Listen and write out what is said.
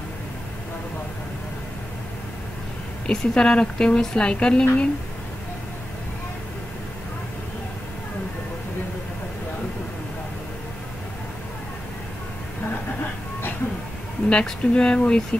इसी तरह रखते हुए सिलाई कर लेंगे। नेक्स्ट जो है वो इसी।